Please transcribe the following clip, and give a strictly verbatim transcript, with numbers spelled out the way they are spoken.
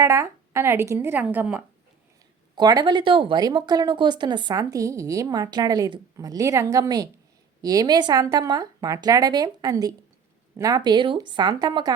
అని అడిగింది రంగమ్మ. కొడవలితో వరి మొక్కలను కోస్తున్న శాంతి ఏం మాట్లాడలేదు. మళ్ళీ రంగమ్మే, ఏమే శాంతమ్మ మాట్లాడవేం అంది. నా పేరు శాంతమ్మ.